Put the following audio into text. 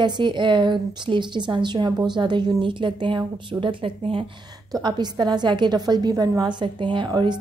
ऐसे sleeves design जो हैं बहुत ज़्यादा यूनिक लगते हैं, खूबसूरत लगते हैं। तो आप इस तरह से आगे रफल भी बनवा सकते हैं और इस।